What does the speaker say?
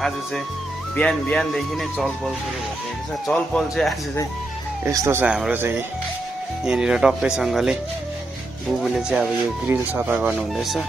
आज चाहिँ बिहान बिहानदेखि नै चलपल सुरु भइसकेको छ। चलपल चाहिँ आज चाहिँ यस्तो छ हाम्रो चाहिँ यहाँनिर टक्कैसँगले बुबुले चाहिँ अब यो ग्रिल सफा गर्नुहुँदैछ।